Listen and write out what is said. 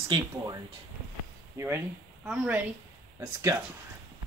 Skateboard. You ready? I'm ready. Let's go.